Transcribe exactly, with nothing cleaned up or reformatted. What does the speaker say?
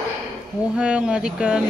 好香啊啲薑。